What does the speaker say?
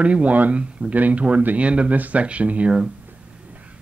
31, we're getting toward the end of this section here.